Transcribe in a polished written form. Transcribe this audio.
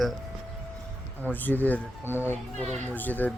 মসজিদের কোনো বড় মসজিদের।